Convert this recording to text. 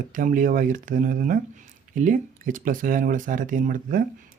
ಪ್ರತ್ಯಾಮ್ಲೀಯವಾಗಿರ್ತದೆ ಅನ್ನೋದನ್ನು ಇಲ್ಲಿ H+ ಅಯಾನುಗಳ ಸಾರತೆ ಏನು ಮಾಡ್ತದೆ?